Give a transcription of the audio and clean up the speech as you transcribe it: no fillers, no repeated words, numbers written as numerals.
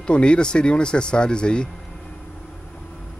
Betoneiras seriam necessárias aí.